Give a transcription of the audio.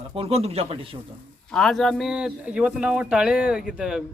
कोण कोण तुमच्या पाठीशी होतं? आज आम्ही ಇವತ್ತು ನಾವು ಟಾಳೆ.